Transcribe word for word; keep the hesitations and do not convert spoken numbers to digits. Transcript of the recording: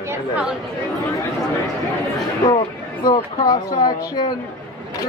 Little, little cross action.